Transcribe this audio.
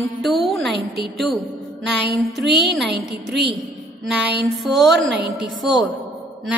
2 92, 9 3 93, 9 4 94.